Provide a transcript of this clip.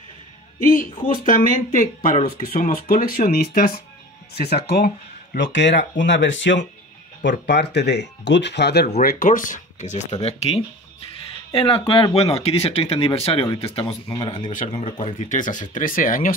Y justamente para los que somos coleccionistas, se sacó lo que era una versión por parte de Goodfather Records, que es esta de aquí, en la cual, bueno, aquí dice 30 aniversario, ahorita estamos aniversario número 43, hace 13 años.